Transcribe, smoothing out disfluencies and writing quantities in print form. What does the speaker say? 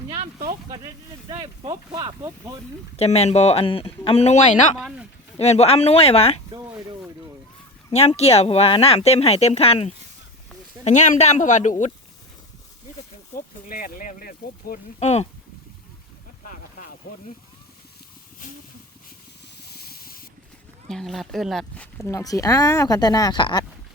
ยามตกก็ได้ปบฟ้าปบฝน จะแม่นบ่อันอำนวยเนาะ มัน จะแม่นบ่อำนวยวะ โดย โดย โดย ยามเกี่ยวเพราะว่าน้ำเต็มไฮ่เต็มคัน ยามดำเพราะว่าดูด มีแต่ถืกปบถืกแล่น แล่น แล่นปบฝน เออ มันผ่ากระถ่าฝน ย่างลัดเอิ้นลัดกับน้องสี อ้าว คันแต่หน้าขาด